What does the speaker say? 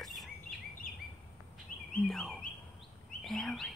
No. Every.